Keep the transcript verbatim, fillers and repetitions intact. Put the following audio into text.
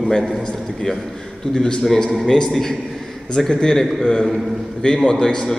Dokumentih in strategijah, tudi v slovenskih mestih, za katere eh, vemo, da jih